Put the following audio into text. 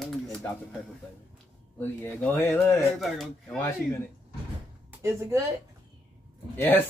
It's Dr. Pepper flavor. Look, yeah, go ahead, look at that. And why she finna? Is it good? Yes.